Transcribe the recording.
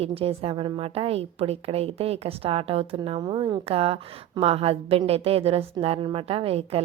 చేసామన్నమాట. ఇప్పుడు ఇక్కడైతే ఇక స్టార్ట్ అవుతున్నాము. ఇంకా మా హస్బెండ్ అయితే ఎదురొస్తున్నారనమాట వెహికల్.